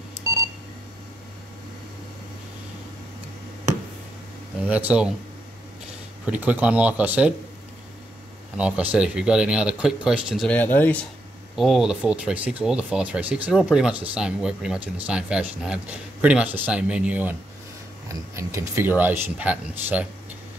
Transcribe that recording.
So that's all. Pretty quick one, like I said. And like I said, if you've got any other quick questions about these, or the 436 or the 536, they're all pretty much the same, work pretty much in the same fashion, they have pretty much the same menu and configuration patterns. So